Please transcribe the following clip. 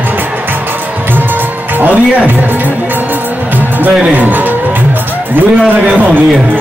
آؤندی ہے؟ نہیں نہیں، بورے والا تاں کہندا آؤندی ہے۔